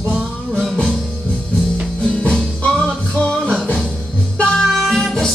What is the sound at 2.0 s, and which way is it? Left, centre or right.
Music, centre.